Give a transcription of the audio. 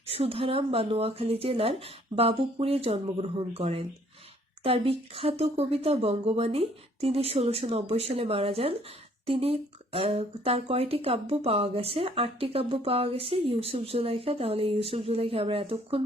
সুধারাম বা নোয়াখালী জেলার বাবুপুরে জন্মগ্রহণ করেন। তার বিখ্যাত কবিতা বঙ্গবাণী। তিনি 1690 সালে মারা যান। তার কয়টি কাব্য পাওয়া গেছে? 8টি কাব্য পাওয়া গেছে। ইউসুফ জুলাইখা, তাহলে ইউসুফ জুলাইখা আমরা এতক্ষণ